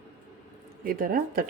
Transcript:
ಈ ಥರ.